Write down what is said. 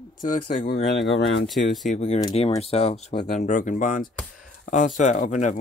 So it looks like we're going to go round two, see if we can redeem ourselves with Unbroken Bonds. Also, I opened up